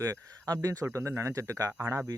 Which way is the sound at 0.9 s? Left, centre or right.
Right.